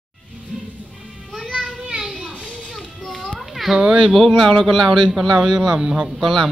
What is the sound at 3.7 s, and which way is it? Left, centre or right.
Speech, right.